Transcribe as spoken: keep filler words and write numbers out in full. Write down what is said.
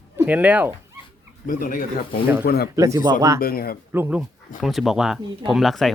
เห็นแล้ว เบื้องต้นได้ครับของลุงพลครับ แล้วสิบอกว่า เบิ้งครับ ลุงลุงผมจะบอกว่า ผมรักใส่